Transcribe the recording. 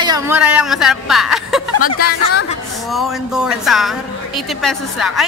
Ayun, mura lang, masarap pa. Magkano? Wow, endorser. Ito, 80 pesos lang. Ay,